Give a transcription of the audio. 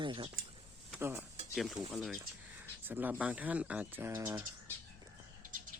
ายๆครับ ก็เตรียมถุงกันเลย สำหรับบางท่านอาจจะ